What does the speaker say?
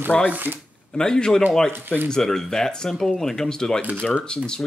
And I usually don't like things that are that simple when it comes to like desserts and sweets.